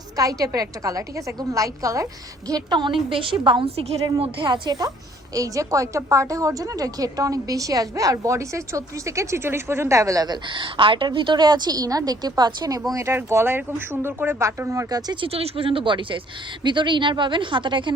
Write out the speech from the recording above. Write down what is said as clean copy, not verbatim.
Sky টাইপের একটা colour, ঠিক আছে, একদম লাইট কালার। ঘেরটা অনেক বেশি বাউন্সি ঘেরের মধ্যে আছে এটা। এই যে কয়েকটা পার্টে হওয়ার জন্য এটা ঘেরটা অনেক বেশি আসবে। আর বডি সাইজ 36 থেকে 46 পর্যন্ত অ্যাভেলেবেল। আর এটার ভিতরে আছে ইনার, দেখতে পাচ্ছেন, এবং এটার গলা এরকম সুন্দর করে বাটন ওয়ার্ক আছে। 46 পর্যন্ত বডি সাইজ, ভিতরে ইনার পাবেন। হাতাটা এখানে।